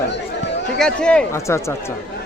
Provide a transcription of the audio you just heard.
ঠিক আছে। আচ্ছা আচ্ছা আচ্ছা।